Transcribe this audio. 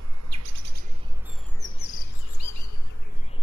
(no speech)